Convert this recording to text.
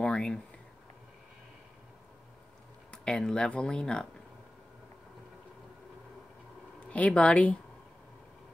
Boring. And leveling up. Hey, buddy.